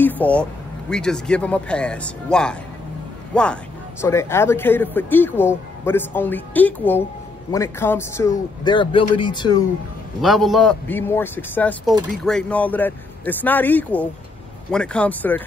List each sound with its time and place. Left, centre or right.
0.0 s speech: centre
10.2 s speech: centre